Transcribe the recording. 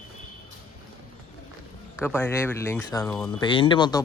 ഒക്കെ പഴയ ബിൽഡിങ്സാന്ന് തോന്നുന്നു. പെയിൻറ് മൊത്തം.